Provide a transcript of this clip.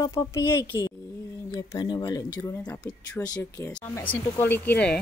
Apa piye iki? Jabane balik jerone tapi jos ya, guys. Sampe sing tukul iki re.